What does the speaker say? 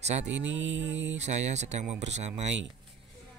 Saat ini saya sedang membersamai.